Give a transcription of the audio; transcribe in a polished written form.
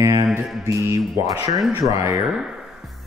And the washer and dryer.